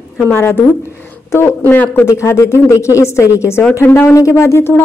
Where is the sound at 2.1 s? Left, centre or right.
Left.